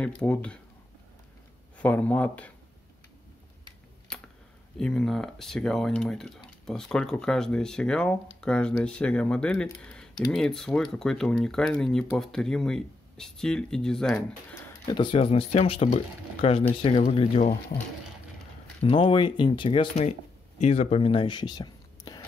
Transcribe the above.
Под формат именно сериала Animated, поскольку каждый сериал, каждая серия моделей имеет свой какой-то уникальный, неповторимый стиль и дизайн. Это связано с тем, чтобы каждая серия выглядела новой, интересной и запоминающейся.